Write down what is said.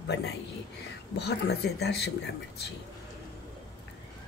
बनाइए, बहुत मज़ेदार शिमला मिर्ची।